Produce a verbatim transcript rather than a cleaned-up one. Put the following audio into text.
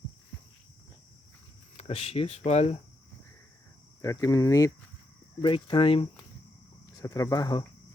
As usual, thirty minute break time sa trabaho.